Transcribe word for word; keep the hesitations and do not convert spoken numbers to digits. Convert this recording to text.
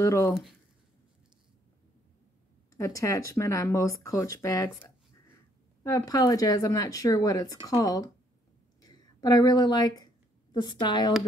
Little attachment on most Coach bags. I apologize, I'm not sure what it's called, but I really like the style.